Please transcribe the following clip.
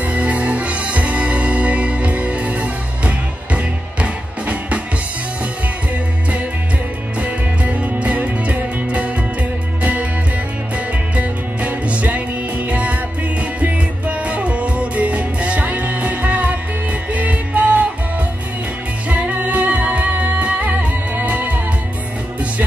Shiny, happy people holding hands. Shiny, happy people holding hands.